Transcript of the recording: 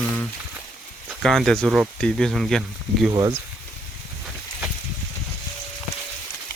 कांद्याचं रोप ते भिजून घेऊ आज.